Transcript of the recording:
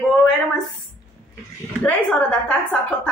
Era umas 3 horas da tarde, só que eu